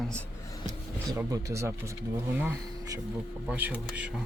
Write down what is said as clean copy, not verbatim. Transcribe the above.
Зробити запуск двигуна, щоб ви побачили, що.